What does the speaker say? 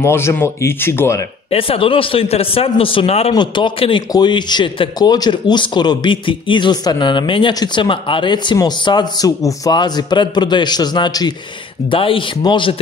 Možemo ići gore. E sad, ono što je interesantno su naravno tokeni koji će također uskoro biti izlistani na menjačnicama, a recimo sad su u fazi pretprodaje, što znači da ih možete